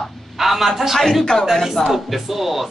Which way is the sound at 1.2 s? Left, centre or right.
Left.